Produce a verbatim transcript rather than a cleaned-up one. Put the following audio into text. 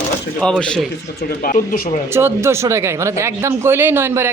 অবশ্যই। চোদ্দশো টাকা। চোদ্দোশো টাকায়, মানে একদম কইলেই নয়ন ভাই।